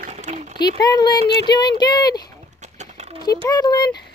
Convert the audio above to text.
Keep pedaling, you're doing good. Keep pedaling.